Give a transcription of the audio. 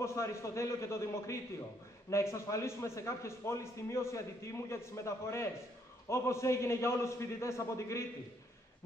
Όπως το Αριστοτέλειο και το Δημοκρίτειο. Να εξασφαλίσουμε σε κάποιες πόλεις τη μείωση αντιτίμου για τις μεταφορές, όπως έγινε για όλους τους φοιτητές από την Κρήτη.